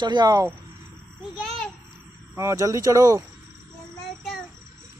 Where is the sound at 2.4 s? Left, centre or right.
Right.